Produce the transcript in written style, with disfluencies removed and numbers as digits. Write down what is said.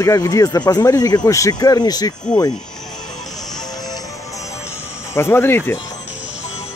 Как в детство. Посмотрите, какой шикарнейший конь. Посмотрите.